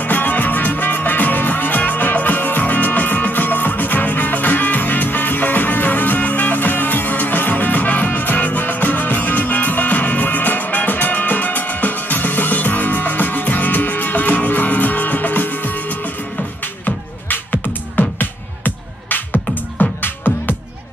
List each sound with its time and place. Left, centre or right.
0.0 s music: left